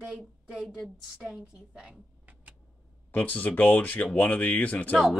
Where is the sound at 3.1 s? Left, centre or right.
Left.